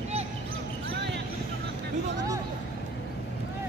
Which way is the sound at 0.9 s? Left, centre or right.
Right.